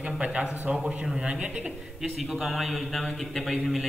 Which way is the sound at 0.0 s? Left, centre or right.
Centre.